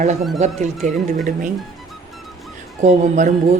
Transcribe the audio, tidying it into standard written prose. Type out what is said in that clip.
அழகு முகத்தில் தெரிந்து விடுமே. கோபம் வரும்போது.